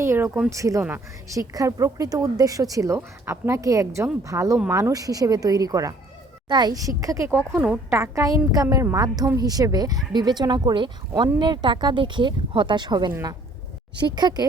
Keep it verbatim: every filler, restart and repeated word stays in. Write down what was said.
এরকম ছিল না। শিক্ষার প্রকৃত উদ্দেশ্য ছিল আপনাকে একজন ভালো মানুষ হিসেবে তৈরি করা। তাই শিক্ষাকে কখনো টাকা ইনকামের মাধ্যম হিসেবে বিবেচনা করে অন্যের টাকা দেখে হতাশ হবেন না। শিক্ষাকে।